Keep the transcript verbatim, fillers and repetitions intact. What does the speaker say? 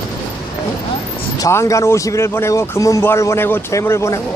장관 오십 일을 보내고 금은보화를 보내고 재물을 보내고.